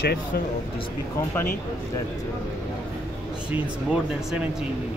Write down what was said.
Chef of this big company that since more than 70